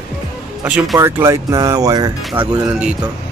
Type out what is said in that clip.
Tapos yung park light na wire, tago na lang dito.